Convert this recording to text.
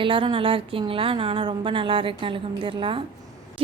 எல்லோரும் நல்லா இருக்கீங்களா? நானும் ரொம்ப நல்லா இருக்கேன், அல்ஹம்துலில்லாஹ்.